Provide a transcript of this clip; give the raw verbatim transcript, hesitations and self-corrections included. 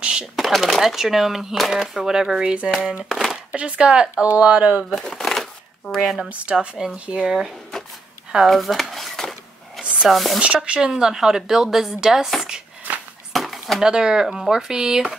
Have a metronome in here for whatever reason. I just got a lot of random stuff in here. Have some instructions on how to build this desk. Another Morphe.